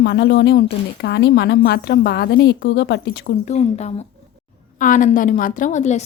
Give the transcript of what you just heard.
మనలోనే ఉంటుంది. కానీ మనం మాత్రం బాధని ఎక్కువగా పట్టించుకుంటూ ఉంటాము, ఆనందాన్ని మాత్రం వదిలేస్తాం.